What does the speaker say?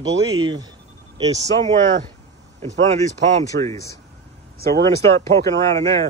Believe is somewhere in front of these palm trees. So we're gonna start poking around in there.